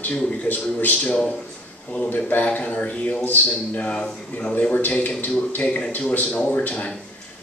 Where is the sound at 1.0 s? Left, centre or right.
Centre.